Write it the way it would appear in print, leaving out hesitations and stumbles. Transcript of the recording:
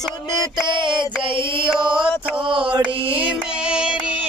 सुनते जइयो थोड़ी मेरी।